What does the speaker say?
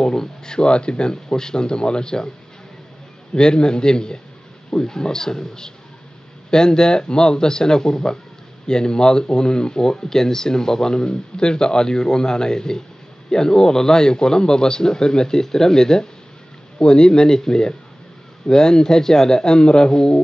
Oğlum şu atı ben hoşlandım alacağım. Vermem demeye. Buyur mal senin olsun. Ben de mal da sana kurban. Yani mal onun o kendisinin babanındır da alıyor o manaya değil. Yani oğula layık olan babasını hürmeti ihtiram ede, onu men etmeye. Ve en tecale emrehu.